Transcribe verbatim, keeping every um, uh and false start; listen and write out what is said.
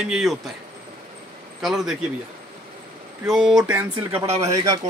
यही होता है। कलर देखिए भैया, प्योर टेंसिल कपड़ा रहेगा।